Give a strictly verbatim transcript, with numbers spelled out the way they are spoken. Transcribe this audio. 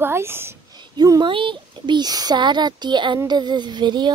Guys, you might be sad at the end of this video.